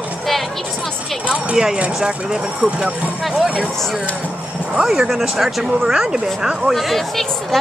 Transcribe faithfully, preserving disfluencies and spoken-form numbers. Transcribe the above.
That he just wants to get going. Yeah, yeah, exactly. They've been cooped up. Oh, you're, you're Oh, you're going to start to move around a bit, huh? Oh, yeah. I'm gonna fix.